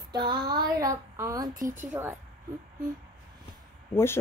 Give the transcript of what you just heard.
Start up on TT Life. What's your